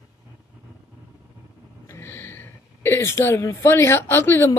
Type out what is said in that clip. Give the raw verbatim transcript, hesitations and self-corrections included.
It's not even funny how ugly the